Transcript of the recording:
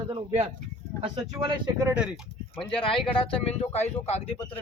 जण उभे आहात. हा सचिवालय सेक्रेटरी म्हणजे रायगडाचा मेन जो काही जो कागदीपत्र.